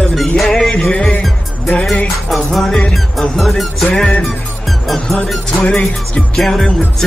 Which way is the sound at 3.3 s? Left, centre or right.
Centre.